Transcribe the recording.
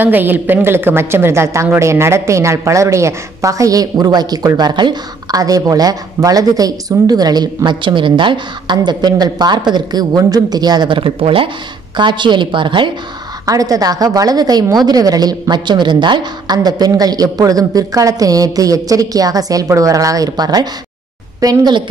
உள்ளங்கையில் பெண்களுக்கு மச்சம் இருந்தால் தங்களுடைய நடத்தையினால் பலருடைய பகையை உருவாக்கி கொள்வார்கள். அதே போல வலது கை சுண்டு விரலில் மச்சம் இருந்தால் அந்த பெண்கள் பார்ப்பதற்கு ஒன்றும் தெரியாதவர்கள் போல காட்சியளிப்பார்கள். அடுத்ததாக வலது கை மோதிர விரலில் மச்சம் இருந்தால் அந்த பெண்கள் எப்பொழுதும் பிற்காலத்தை நினைத்து எச்சரிக்கையாக செயல்படுபவர்களாக இருப்பார்கள். பெண்களுக்கு.